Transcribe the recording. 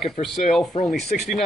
For sale for only 69.